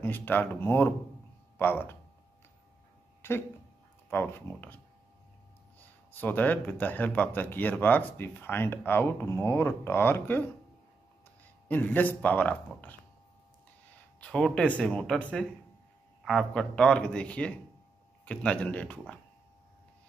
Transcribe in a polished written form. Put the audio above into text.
Installed more power, ठीक, powerful motor, so that with the help of the gearbox we find out more torque in less power of motor. छोटे से motor से आपका torque देखिए कितना generate हुआ।